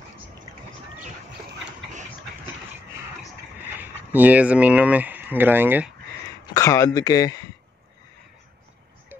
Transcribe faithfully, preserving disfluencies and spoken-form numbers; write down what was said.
ये ज़मीनों में गिराएंगे खाद के।